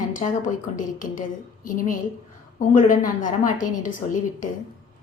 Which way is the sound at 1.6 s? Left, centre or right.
Left.